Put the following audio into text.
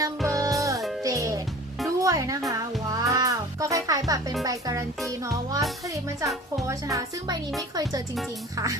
Number date ด้วยนะคะว้าวก็คล้ายๆแบบเป็นใบการันตีเนาะว่าผลิตมาจากโค้ชนะคะ ซึ่งใบนี้ไม่เคยเจอจริง ๆ ค่ะ